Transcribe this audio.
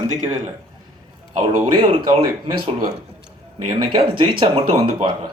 சந்திக்கவே இல்லை. அவரோட ஒரே ஒரு கவலை எப்பவுமே சொல்லுவார், நீ என்னைக்காவது ஜெயிச்சா மட்டும் வந்து பாடுற.